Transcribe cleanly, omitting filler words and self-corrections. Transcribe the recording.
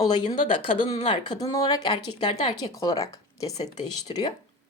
Olayında da kadınlar kadın olarak, erkekler de erkek olarak ceset değiştiriyor.